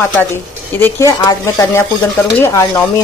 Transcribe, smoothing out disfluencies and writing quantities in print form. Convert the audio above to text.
माता दी। ये देखिए, आज मैं कन्या पूजन करूंगी। आज नवमी।